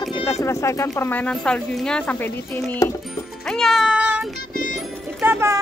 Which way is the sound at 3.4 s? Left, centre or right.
Centre.